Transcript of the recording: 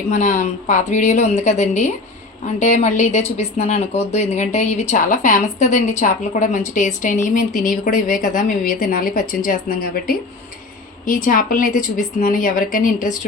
మన పాత వీడియోలో ఉంది కదండి, అంటే మళ్ళీ ఇదే చూపిస్తున్నాను అనుకోవద్దు, ఎందుకంటే ఇవి చాలా ఫేమస్ కదండి. చేపలు కూడా మంచి టేస్ట్ అయినవి, మేము తినేవి కూడా ఇవే కదా, మేము ఇవే తినాలి, పచ్చడి చేస్తున్నాం కాబట్టి ఈ చేపలను అయితే చూపిస్తున్నాను. ఎవరికైనా ఇంట్రెస్ట్.